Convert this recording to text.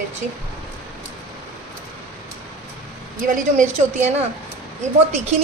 मिर्ची, ये वाली जो मिर्च होती है ना, ये बहुत तीखी।